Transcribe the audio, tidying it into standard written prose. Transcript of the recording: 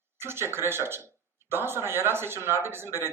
Kürtçe kreş açın. Daha sonra yerel seçimlerde bizim belediye